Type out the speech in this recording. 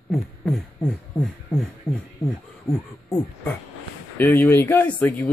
Anyway, guys, thank you.